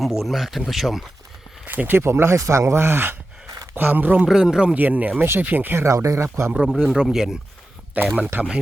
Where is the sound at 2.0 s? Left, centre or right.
Right.